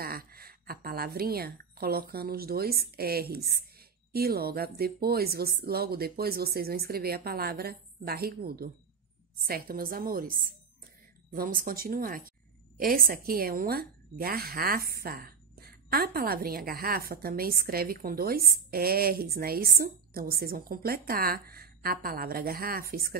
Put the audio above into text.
A palavrinha colocando os dois R's. E logo depois vocês vão escrever a palavra barrigudo. Certo, meus amores? Vamos continuar aqui. Esse aqui é uma garrafa. A palavrinha garrafa também escreve com dois R's, não é isso? Então, vocês vão completar a palavra garrafa.